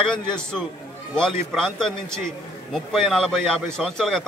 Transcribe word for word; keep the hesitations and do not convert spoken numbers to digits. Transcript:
త్యాగం చేస్తూ వాళ్ళు ఈ ప్రాంతం నుంచి ముప్పై నలభై యాభై సంవత్సరాలుగా.